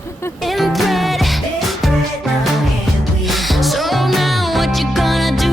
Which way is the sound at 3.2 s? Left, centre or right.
Centre.